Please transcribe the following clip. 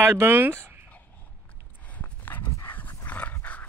Bones.